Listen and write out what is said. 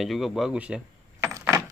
Juga bagus ya.